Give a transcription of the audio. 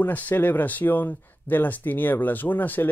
Una celebración de las tinieblas, una